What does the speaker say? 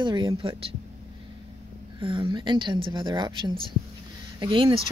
Input, and tons of other options. Again, this